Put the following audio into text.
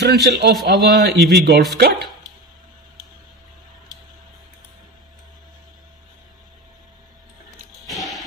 Differential of our EV golf cart.